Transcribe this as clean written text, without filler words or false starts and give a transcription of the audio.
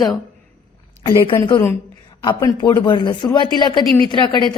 लेखन करून आपण पोट भरलं. सुरुवातीला कधी मित्राकडे.